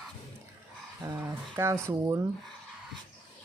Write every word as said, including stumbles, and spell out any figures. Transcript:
เก้าศูนย์